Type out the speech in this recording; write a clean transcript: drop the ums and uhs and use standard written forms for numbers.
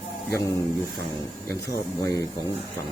ยังอยู่ฝั่งยังชอบมวยของฝั่ง